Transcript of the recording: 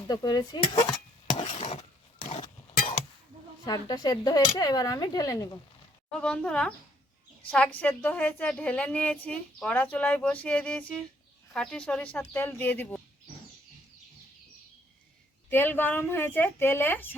সেদ্ধ করেছি, শাকটা সেদ্ধ হয়েছে, এবার আমি ঢেলে নেব। তো বন্ধুরা, শাক সেদ্ধ হয়েছে, ঢেলে নিয়েছি। কড়া চুলায় বসিয়ে দিয়েছি, খাঁটি সরিষার তেল দিয়ে দিব। তেল গরম হয়েছে, তেলে।